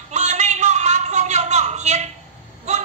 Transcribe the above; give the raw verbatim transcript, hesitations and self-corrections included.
มือในน้องมาท่วมเยาน้องเฮ็ด กุน